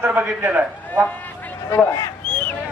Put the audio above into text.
बघितलेलं आहे. वा, बरोबर आहे.